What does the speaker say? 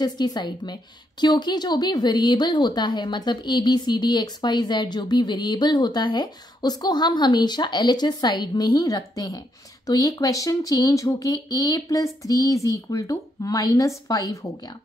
की साइड में, क्योंकि जो भी वेरिएबल होता है, मतलब A B C D X Y Z जो भी वेरिएबल होता है उसको हम हमेशा LHS side में ही रखते हैं। तो ये क्वेश्चन चेंज होके a plus 3 is equal to -5 हो गया।